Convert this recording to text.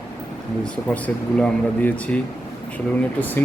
এই সোফার সেটগুলো আমরা দিয়েছি। আসলে উনি একটু।